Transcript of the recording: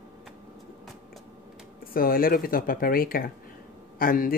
So a little bit of paprika, and